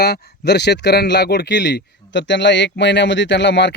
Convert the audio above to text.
जर शेतकऱ्यांनी लागवड केली तर त्यांना एक महिन्यामध्ये त्यांना मार्केट.